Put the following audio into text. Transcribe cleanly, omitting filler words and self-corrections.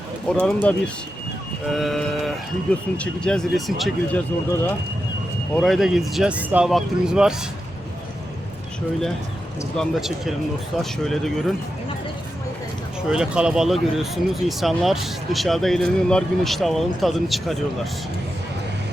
Oranın da bir videosunu çekeceğiz. Resim çekileceğiz orada da. Orayı da gezeceğiz. Daha vaktimiz var. Şöyle buradan da çekelim dostlar. Şöyle de görün. Şöyle kalabalığı görüyorsunuz. İnsanlar dışarıda eğleniyorlar. Güneşli havanın tadını çıkarıyorlar.